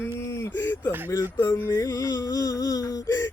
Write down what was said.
തമ്മിൽ തമ്മിൽ.